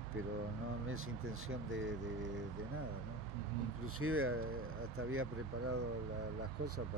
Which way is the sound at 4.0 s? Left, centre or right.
Right.